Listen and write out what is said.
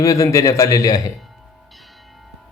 निवेदन देण्यात आलेले आहे.